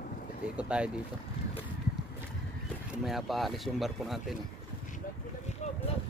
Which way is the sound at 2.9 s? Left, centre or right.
Centre.